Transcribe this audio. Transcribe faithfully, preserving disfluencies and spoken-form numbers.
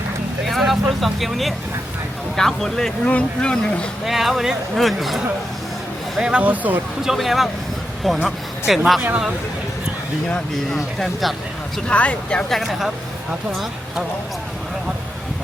เป็นไงบ้างครับคนสองเกมวันนี้กลางฝนเลย ลื่นลื่น เป็นไงครับวันนี้ ลื่น เป็นไงบ้าง โคตรสุด ผู้ชมเป็นไงบ้าง โหเนาะเก่งมาก เป็นไงบ้างครับ ดีมากดีแจ่มจัด สุดท้ายแจกใจกันหน่อยครับ ครับครับครับ